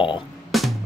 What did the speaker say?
Hall.